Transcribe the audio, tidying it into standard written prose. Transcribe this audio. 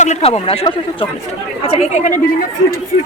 Chocolate খাবো আমরা, আসো আসো চকলেট। আচ্ছা, এখানে বিভিন্ন ফ্রুট।